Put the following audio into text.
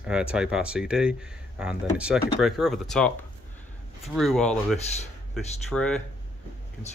Type RCD, and then its circuit breaker over the top, through all of this tray. You can see.